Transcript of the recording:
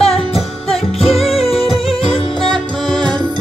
But the kid is not my